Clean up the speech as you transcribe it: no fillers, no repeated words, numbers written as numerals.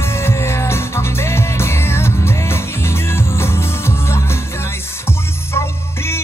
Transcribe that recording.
I'm begging, begging you. Nice.